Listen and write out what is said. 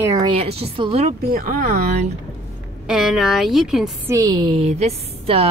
Area is just a little beyond, and you can see this.